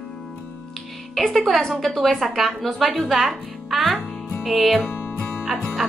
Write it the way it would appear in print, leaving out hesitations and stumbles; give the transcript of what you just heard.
Este corazón que tú ves acá nos va a ayudar a